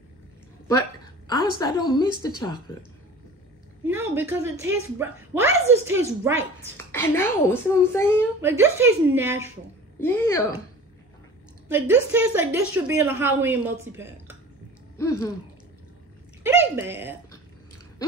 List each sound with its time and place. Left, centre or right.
0.7 s a sound: centre
1.6 s a child's voice: centre
3.8 s a woman's voice: centre
6.9 s a child's voice: centre
8.4 s a woman's voice: centre
9.9 s a child's voice: centre
12.1 s a woman's voice: centre
15.0 s a child's voice: centre
16.4 s speech: centre